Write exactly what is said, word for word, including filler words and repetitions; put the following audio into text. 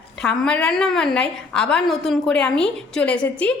ঠাম্মার রান্না বান্নায় আবার নতুন করে আমি চলে এসেছি।